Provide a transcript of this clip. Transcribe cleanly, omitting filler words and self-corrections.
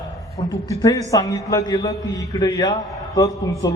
परंतु तिथेही सांगितलं गेलं की इकडे या तर तुमचं.